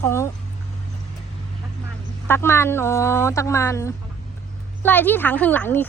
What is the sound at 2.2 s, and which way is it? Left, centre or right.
A woman's voice, centre.